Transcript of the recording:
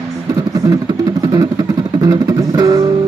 (no speech)